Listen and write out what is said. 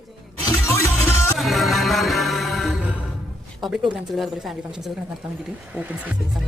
Public പ്രോഗ്രാംസുകൾ, അതുപോലെ family ഫംഗ്ഷൻസുകൾ നടത്താൻ വേണ്ടിയിട്ട് ഓപ്പൺ സ്പേസ് ആണ്.